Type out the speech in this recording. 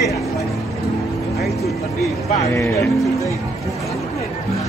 นี่